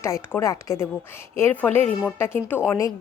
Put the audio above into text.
Tight করে আটকে দেবো। এর ফলে রিমোটটা কিন্তু অনেক।